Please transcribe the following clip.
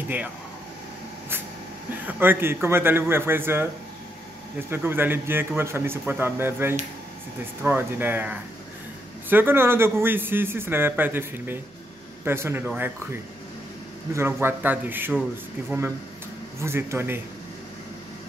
Vidéo. Ok, comment allez-vous, mes frères et sœurs? J'espère que vous allez bien, que votre famille se porte en merveille. C'est extraordinaire. Ce que nous allons découvrir ici, si ce n'avait pas été filmé, personne ne l'aurait cru. Nous allons voir tas de choses qui vont même vous étonner.